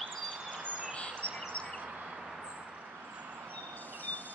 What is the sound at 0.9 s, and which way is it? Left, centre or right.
Bird, left.